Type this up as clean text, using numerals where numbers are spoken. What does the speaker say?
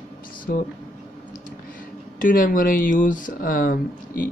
So today I'm gonna use